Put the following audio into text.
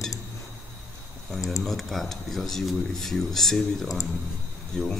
On your notepad, because if you save it on your own.